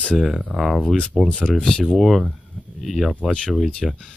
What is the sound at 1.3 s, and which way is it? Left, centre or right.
Speech, left.